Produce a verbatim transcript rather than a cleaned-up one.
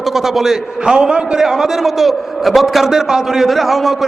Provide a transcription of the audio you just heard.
কথা বলে, হাউমাউ করে আমাদের মতো বদকারদের পা জড়িয়ে ধরে হাউমাউ করে।